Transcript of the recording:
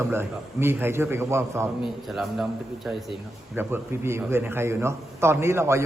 เลย ครับ มีใครช่วยเป็นกำลังซ้อม ก็มีฉลามดำเพชรพิชัยสิงห์ครับ เดี๋ยวเผื่อพี่ๆเพื่อนในใครอยู่เนาะตอนนี้เราอายุ